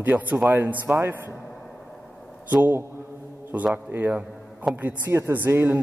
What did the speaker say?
Und die auch zuweilen zweifeln. So sagt er, komplizierte Seelen.